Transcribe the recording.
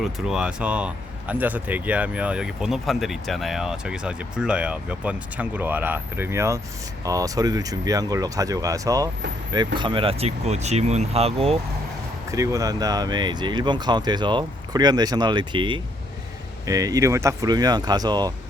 들어와서 앉아서 대기하면 여기 번호판들 있잖아요. 저기서 이제 불러요. 몇 번 창구로 와라. 그러면 서류들 준비한 걸로 가져가서 웹 카메라 찍고 지문하고 그리고 난 다음에 이제 1번 카운터에서 Korean nationality, 예, 이름을 딱 부르면 가서.